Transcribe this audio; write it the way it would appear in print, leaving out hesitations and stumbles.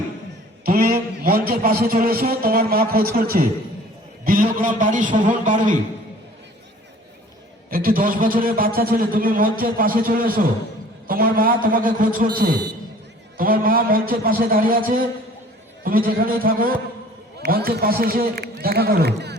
তুমি মঞ্চের পাশে চলে এসো, তোমার মা খোঁজ করছে। বিল্লগ্রাম বাড়ি, শোভন বারুই, একটি 10 বছরের বাচ্চা ছেলে, তুমি মঞ্চের পাশে চলে এসো, তোমার মা তোমাকে খোঁজ করছে। তোমার মা মঞ্চের পাশে দাঁড়িয়ে আছে, তুমি যেখানেই থাকো মঞ্চের পাশে এসে দেখা করো।